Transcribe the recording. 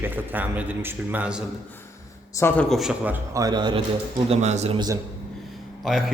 Keyfiyyətlə təmir edilmiş bir mənzildir. Sanitar qovşaqlar ayrı-ayrıdır. Burada mənzilimizin ayaq.